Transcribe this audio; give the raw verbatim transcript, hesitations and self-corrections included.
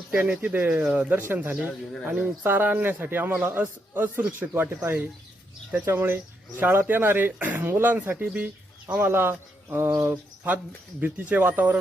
बिबट्याने तिथे अ, दर्शन झाले आणि चारा आणण्यासाठी आम्हाला अस असुरक्षित वाटत आहे. त्याच्यामुळे शाळेत येणारे मुलांसाठी बी आम्हाला अ, फार भीतीचे वातावरण.